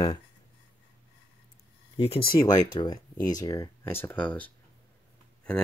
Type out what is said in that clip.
You can see light through it easier, I suppose. And